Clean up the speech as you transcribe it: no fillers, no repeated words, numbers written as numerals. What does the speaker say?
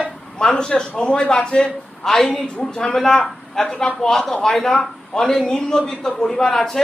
মানুষের সময় বাঁচে, আইনি ঝুট ঝামেলা এতটা পোহাতে হয় না। অনেক নিম্নবিত্ত পরিবার আছে।